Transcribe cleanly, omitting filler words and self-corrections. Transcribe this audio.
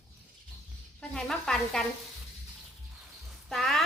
เพิ่นให้มาปั่นกัน สา